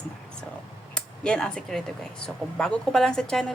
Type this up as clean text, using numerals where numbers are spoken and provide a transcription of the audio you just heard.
So, yan ang sekreto, guys. So, kung bago ko pa lang sa channel